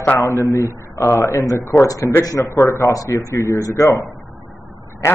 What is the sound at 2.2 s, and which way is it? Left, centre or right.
Speech, left.